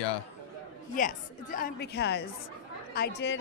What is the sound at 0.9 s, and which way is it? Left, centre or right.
A woman's voice, centre.